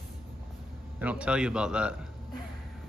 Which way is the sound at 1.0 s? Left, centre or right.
Centre.